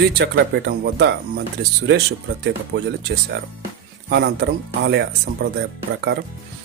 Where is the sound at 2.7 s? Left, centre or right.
Right.